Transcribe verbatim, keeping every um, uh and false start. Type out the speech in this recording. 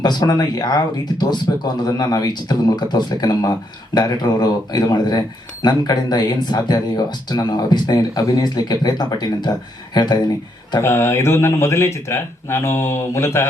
ಬಸವಣ್ಣನ ಯಾವ ರೀತಿ ತೋರಿಸ್ಬೇಕು ಅನ್ನೋದನ್ನ ನಾವು ಈ ಚಿತ್ರದ ಮೂಲಕ ತೋರಿಸ್ಲಿಕ್ಕೆ ನಮ್ಮ ಡೈರೆಕ್ಟರ್ ಅವರು ಇದು ಮಾಡಿದ್ರೆ, ನನ್ನ ಕಡೆಯಿಂದ ಏನು ಸಾಧ್ಯ ಇದೆಯೋ ಅಷ್ಟು ನಾನು ಅಭಿನಯ ಅಭಿನಯಿಸಲಿಕ್ಕೆ ಪ್ರಯತ್ನ ಪಟ್ಟೀನಿ ಅಂತ ಹೇಳ್ತಾ ಇದ್ದೀನಿ. ಆ, ಇದು ನನ್ನ ಮೊದಲನೇ ಚಿತ್ರ. ನಾನು ಮೂಲತಃ.